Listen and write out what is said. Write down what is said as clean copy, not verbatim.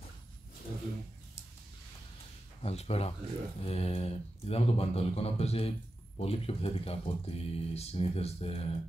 Καλησπέρα. Είδαμε τον Παναιτωλικό να παίζει πολύ πιο επιθετικά από ό,τι συνήθιζε.